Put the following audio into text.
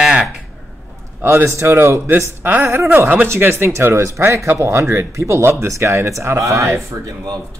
Back. Oh, this Toto, I don't know. How much do you guys think Toto is? Probably a couple hundred. People love this guy, and it's out of 5. I freaking love